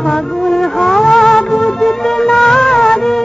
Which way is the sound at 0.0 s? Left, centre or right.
Centre.